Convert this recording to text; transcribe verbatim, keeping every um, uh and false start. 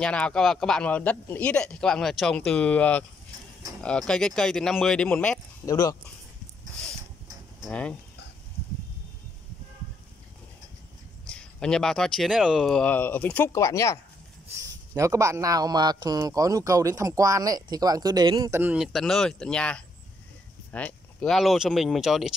Nhà nào các, các bạn mà đất ít ấy, thì các bạn mà trồng từ uh, cây cái cây từ năm mươi đến một mét đều được. Đấy. Ở nhà bà Thoa Chiến ấy ở, ở Vĩnh Phúc các bạn nhá. Nếu các bạn nào mà có nhu cầu đến tham quan ấy thì các bạn cứ đến tận tận nơi, tận nhà. Đấy, cứ alo cho mình, mình cho địa chỉ.